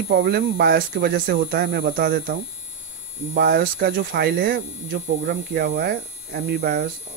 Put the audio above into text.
Problem BIOS की वजह से होता है, मैं बता देता हूँ। बायोस का जो फाइल है, जो प्रोग्राम किया हुआ है एमी बायोस।